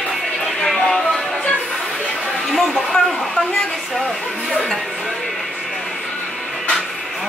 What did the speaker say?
이모 먹방 해야겠어.